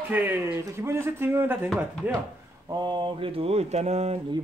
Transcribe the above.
오케이. 기본적인 세팅은 다 된 것 같은데요. 그래도 일단은 여기.